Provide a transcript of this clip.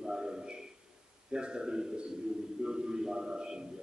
Is kezdetét veszi Gyóni költői vágáson.